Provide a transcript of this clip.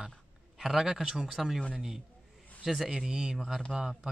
الحراقه كنشوفهم أكثر من اليونانيين، جزائريين، مغاربة.